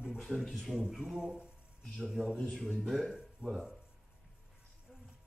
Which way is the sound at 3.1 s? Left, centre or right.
Centre.